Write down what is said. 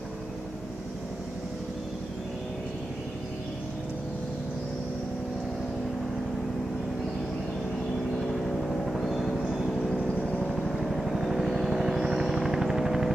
(no speech)